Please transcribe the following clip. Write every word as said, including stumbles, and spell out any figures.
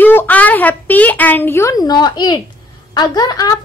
You are happy and you know it. अगर आप।